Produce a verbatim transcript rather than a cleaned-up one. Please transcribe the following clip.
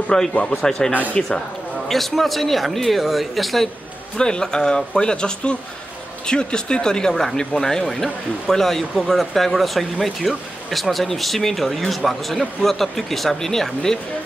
प्रयोग भएको छ छैन, के छ? यसमा चाहिँ नि हामीले यसलाई पुरै पहिला जस्तो थियो त्यस्तै तरिकाबाट हामीले बनायौँ होइन। पहिला यो पगोडा प्यागोडा शैलीमै थियो, यसमा चाहिँ नि सिमेन्टहरू युज भएको छैन, पुरातात्विक हिसाबले नै हामीले।